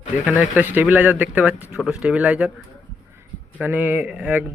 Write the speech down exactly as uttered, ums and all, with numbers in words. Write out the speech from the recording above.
এখানে একটা স্টেবিলাইজার দেখতে পাচ্ছি, ছোট স্টেবিলাইজার। এখানে এক।